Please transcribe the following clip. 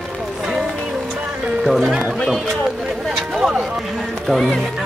កូននេះឪពុកកូននេះ។